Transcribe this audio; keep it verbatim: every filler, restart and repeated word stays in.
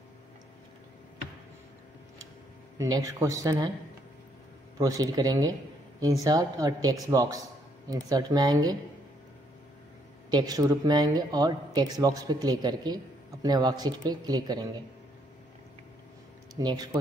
Next question है, proceed करेंगे। Insert और text box, insert में आएंगे, टेक्स्ट ग्रुप में आएंगे और टेक्स्ट बॉक्स पे क्लिक करके अपने वर्कशीट पे क्लिक करेंगे। नेक्स्ट।